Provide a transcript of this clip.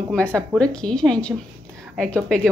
Vou começar por aqui, gente. Aí que eu peguei.